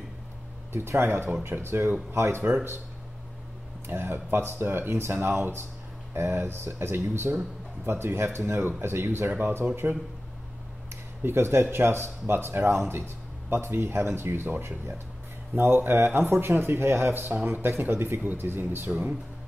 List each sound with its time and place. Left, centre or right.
0.7 s speech: right
3.8 s speech: right
7.8 s speech: right
11.2 s speech: right
17.1 s speech: right